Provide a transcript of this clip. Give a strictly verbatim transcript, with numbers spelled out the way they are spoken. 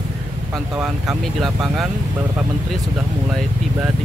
Pantauan kami di lapangan, beberapa menteri sudah mulai tiba di